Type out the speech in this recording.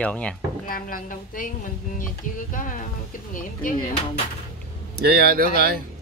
Vô nha. Làm lần đầu tiên mình chưa có kinh nghiệm chứ. Vậy rồi được rồi.